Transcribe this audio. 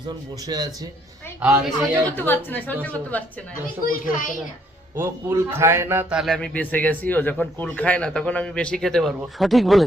বসে আছে আর সহ্য করতে পারছে না, সহ্য করতে পারছে না। দর্শক বসে আছে না। ও কুল খায় না, তাহলে আমি বেঁচে গেছি। ও যখন কুল খায় না তখন আমি বেশি খেতে পারবো। সঠিক বলে।